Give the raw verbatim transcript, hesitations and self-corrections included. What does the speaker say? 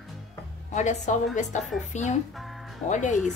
Olha só, vamos ver se tá fofinho. Olha isso.